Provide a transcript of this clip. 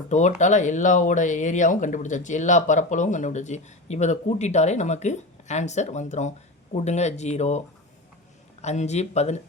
டோட்டலாக எல்லாவோட ஏரியாவும் கண்டுபிடிச்சாச்சு, எல்லா பரப்பளவும் கண்டுபிடிச்சாச்சு. இப்போ இதை கூட்டிட்டாலே நமக்கு ஆன்சர் வந்துடும். கூட்டுங்க, 0 5 10.